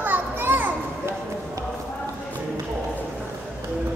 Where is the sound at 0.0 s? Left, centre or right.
Right.